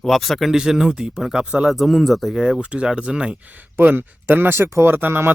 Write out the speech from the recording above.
वापसा condition नव्हती, पण कापसाला जमून जातं, या गोष्टीची अडचण नाही. पण तणनाशक फवारताना मात्र.